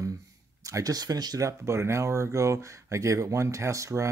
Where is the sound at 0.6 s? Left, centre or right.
Right.